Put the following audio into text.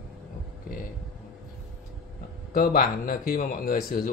Ok. Cơ bản là khi mà mọi người sử dụng.